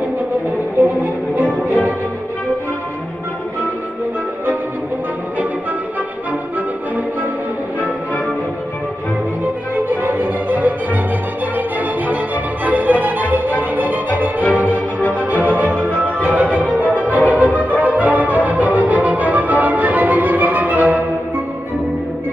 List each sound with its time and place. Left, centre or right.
1.0 s music: right
9.8 s music: right
12.6 s music: right